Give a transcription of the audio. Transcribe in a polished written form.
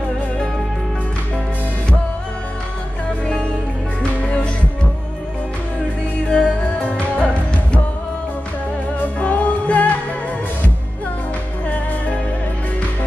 Volta a mim que eu estou perdida. Volta, volta, volta.